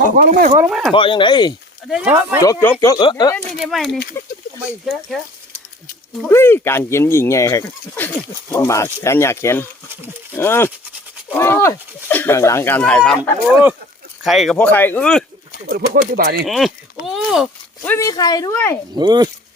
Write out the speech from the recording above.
ขอลงมาขอลงมา เคาะยังไง เดี๋ยว จกจกจกเออเออ เดี๋ยวนี่เดี๋ยวไม่นี่ ไม่แค่ เฮ้ยการกินยิ่งใหญ่ครับลำบากแขนยากเข็นเออ โอ้ย เบื้องหลังการถ่ายทำโอ้ใครกับพ่อใครเออ เพื่อคนที่บาทนี่ โอ้อุ้ยมีไข่ด้วย เออ